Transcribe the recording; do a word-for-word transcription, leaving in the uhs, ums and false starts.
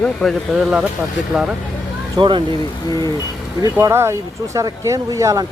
ప్రజ ప్రజలారా, పబ్లిక్లారా, చూడండి. ఇవి ఈ- ఇవి కూడా ఇవి చూసారా, కేన్ ఉయ్యాలంట.